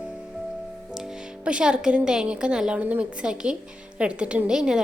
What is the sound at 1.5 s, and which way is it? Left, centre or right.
A woman's voice, centre.